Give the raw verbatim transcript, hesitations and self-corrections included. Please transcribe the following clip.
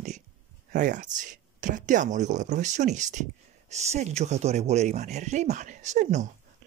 Ragazzi, trattiamoli come professionisti. Se il giocatore vuole rimanere, rimane, se no